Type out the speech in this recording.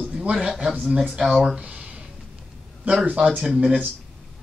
What happens in the next hour? About every 5-10 minutes,